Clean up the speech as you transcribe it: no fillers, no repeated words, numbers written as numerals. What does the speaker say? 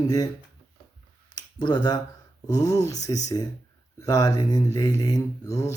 Şimdi burada l sesi, lalenin, leyleğin l.